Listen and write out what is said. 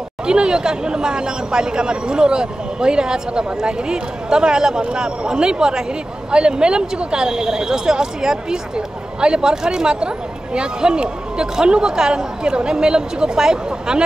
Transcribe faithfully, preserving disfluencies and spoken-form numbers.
किन यो काठमाडौँ महानगरपालिकामा धुलो र भइरहेछ त भन्दाखेरि तपाईँहरूलाई भन्दा भन्नै पर्दाखेरि अहिले मेलम्चीको कारणले गर्दाखेरि, जस्तै अस्ति यहाँ पिच थियो, अहिले भर्खरै मात्र यहाँ खन्यो, त्यो खन्नुको कारण के त भने मेलम्चीको पाइप हामीलाई।